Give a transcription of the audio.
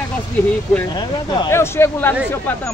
Negócio de rico, é? É verdade. Eu chego lá no seu patamar.